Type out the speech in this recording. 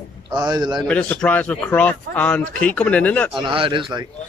Aye, the line. Bit of surprise with Croft and Key coming in, isn't it? I know, it is like.